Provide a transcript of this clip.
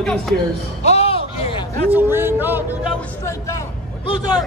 These chairs. Oh, yeah, that's a win. No, dude, that was straight down. Loser!